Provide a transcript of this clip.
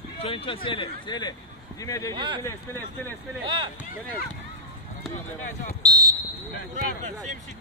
Ничего, ничего, сели, сели. Дима, иди, смелее, смелее, смелее, смелее. Смелее. Аккуратно, 7.